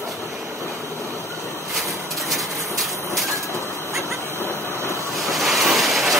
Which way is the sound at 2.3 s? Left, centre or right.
Centre.